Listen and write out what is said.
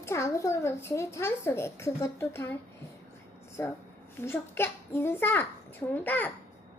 자기소개 자기소개 그것도 다 써. 무섭게 인사 정답.